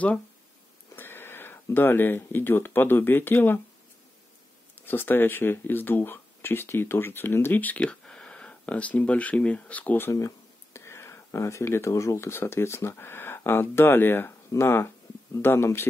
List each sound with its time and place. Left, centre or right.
0.9 s speech: left
4.7 s speech: left
10.1 s speech: left